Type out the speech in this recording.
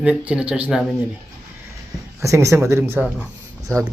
China-charge namin yun eh. Kasi minsan madilim sa ano, sa.